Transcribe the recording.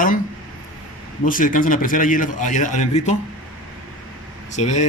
No sé si alcanzan a apreciar allí adentrito. Se ve.